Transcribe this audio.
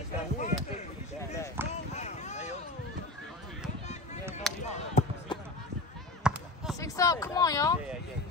Six up, come on, y'all.